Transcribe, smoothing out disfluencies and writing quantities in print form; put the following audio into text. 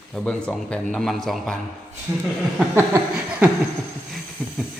กระเบื้องสองแผ่นน้ำมัน2,000